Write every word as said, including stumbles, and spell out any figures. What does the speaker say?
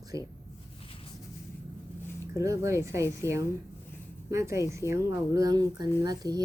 เสบ ก็เลยบ่ได้ใช้เสียง มาใช้เสียงเว้าเรื่องกันว่าสิเฮ็ด